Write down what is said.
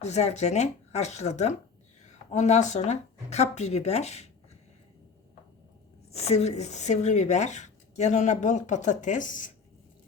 Güzelce ne haşladım. Ondan sonra kapri biber, sivri biber, yanına bol patates.